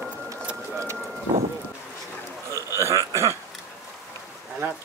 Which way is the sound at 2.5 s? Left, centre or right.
Right.